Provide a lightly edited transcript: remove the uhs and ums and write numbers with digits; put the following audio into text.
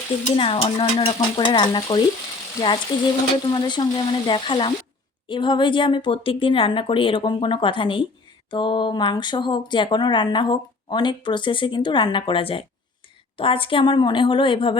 প্রত্যেক দিন অন্য অন্য রকম করে রান্না করি। যে আজকে যেভাবে তোমাদের সঙ্গে মানে দেখালাম, এভাবেই যে আমি প্রত্যেক দিন রান্না করি এরকম কোনো কথা নেই। তো মাংস হোক, যে কোনো রান্না হোক, অনেক প্রসেসে কিন্তু রান্না করা যায়। তো আজকে আমার মনে হলো এভাবে।